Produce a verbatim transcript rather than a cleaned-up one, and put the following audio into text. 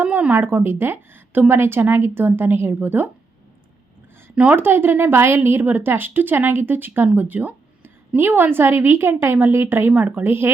ಮಾಡ್ಕೊಂಡಿದ್ದೆ, ತುಂಬಾ ಚೆನ್ನಾಗಿತ್ತು ಅಂತಲೇ ಹೇಳ್ಬೋದು. ನೋಡ್ತಾ ಇದ್ರೇ ಬಾಯಲ್ಲಿ ನೀರು ಬರುತ್ತೆ, ಅಷ್ಟು ಚೆನ್ನಾಗಿತ್ತು ಚಿಕನ್ ಗೊಜ್ಜು. ನೀವು ಒಂದು ಸಾರಿ ವೀಕೆಂಡ್ ಟೈಮಲ್ಲಿ ಟ್ರೈ ಮಾಡ್ಕೊಳ್ಳಿ.